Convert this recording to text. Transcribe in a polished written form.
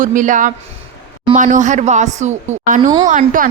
ఊర్మిళ, మనోహర్, వాసు, అను అంటూ.